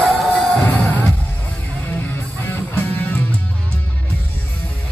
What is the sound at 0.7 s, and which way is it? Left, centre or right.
Music, left.